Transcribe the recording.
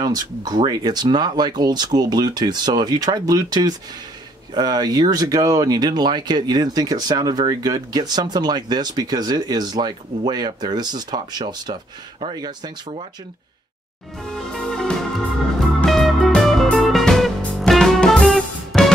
Great. It's not like old school Bluetooth. So if you tried Bluetooth years ago and you didn't like it, you didn't think it sounded very good, get something like this because it is like way up there. This is top shelf stuff. All right, you guys, thanks for watching.